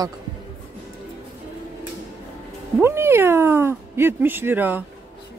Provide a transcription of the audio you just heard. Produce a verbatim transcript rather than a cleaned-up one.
Bak. Bu ne ya? yetmiş lira.